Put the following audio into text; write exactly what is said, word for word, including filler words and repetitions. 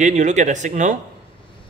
Again, you look at the signal.